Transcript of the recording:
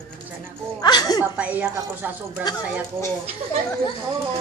Sana ko, napapaiyak ako sa sobrang saya ko.